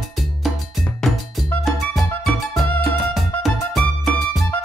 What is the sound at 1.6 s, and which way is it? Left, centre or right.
Music, centre.